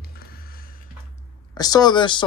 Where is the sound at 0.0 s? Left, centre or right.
Left.